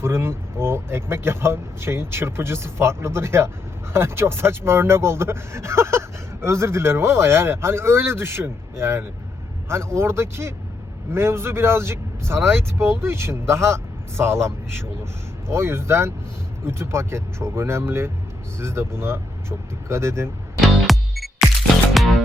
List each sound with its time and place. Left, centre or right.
0.0 s speech: right
20.6 s music: centre